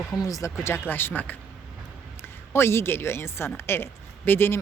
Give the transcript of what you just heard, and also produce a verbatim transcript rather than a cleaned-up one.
Ruhumuzla kucaklaşmak. O iyi geliyor insana. Evet, bedenim.